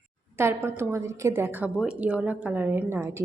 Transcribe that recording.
তারপর তোমাদেরকে দেখাবো ইয়েলো কালারের নাইটি।